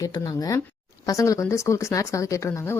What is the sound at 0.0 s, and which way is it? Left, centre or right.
Speech, left.